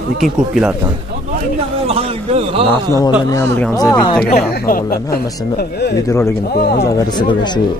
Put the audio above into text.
Lekin ko'p kelar ekan. Narx-navolarni ham bilganmiz, bu yerdagi narx-navolarni hammasini videoroligini qo'yamiz. Agar sizlarga shu.